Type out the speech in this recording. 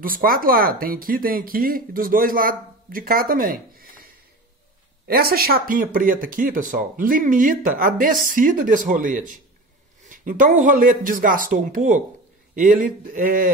Dos quatro lados. Tem aqui, tem aqui e dos dois lados de cá também. Essa chapinha preta aqui, pessoal, limita a descida desse rolete. Então o rolete desgastou um pouco, ele